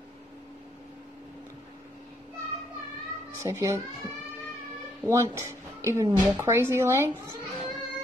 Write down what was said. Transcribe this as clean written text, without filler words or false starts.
So if you want even more crazy length,